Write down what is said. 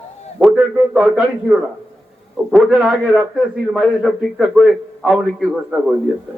ভোটের কোনো দরকারই ছিল না। ভোটের আগে রাত্রে সিল মাইরে সব ঠিকঠাক করে আওয়ামী লীগকে ঘোষণা করে দিয়েছে।